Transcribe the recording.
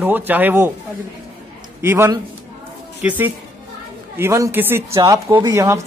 हो, चाहे वो इवन किसी चाप को भी यहाँ।